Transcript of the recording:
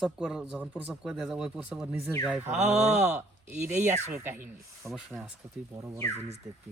যখন প্রস্রাব করে দেয়, ওই প্রস্রাব ওর নিজের গায়ে পড়ে। হ্যাঁ, এইটাই আসল কাহিনী। সমস্যা নাই, আজকে তুই বড় বড় জিনিস দেখবি।